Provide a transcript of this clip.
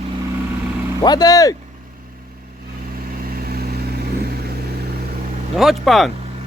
Władek! No chodź pan!